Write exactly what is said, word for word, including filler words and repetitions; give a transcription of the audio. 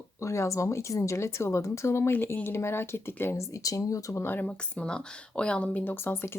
Yazmamı iki zincirle tığladım. Tığlama ile ilgili merak ettikleriniz için YouTube'un arama kısmına Oya Hanım bin doksan sekiz.